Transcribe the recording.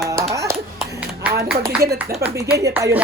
Napagbigyan niya tayo.